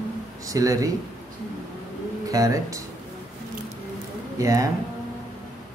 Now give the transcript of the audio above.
Celery, carrot, yam.